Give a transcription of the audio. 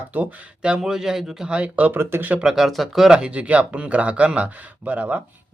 लागतो. त्यामुळे जे आहे जो की हा एक अप्रत्यक्ष प्रकारचा कर आहे, जे की आपण ग्राहकांना भरावा.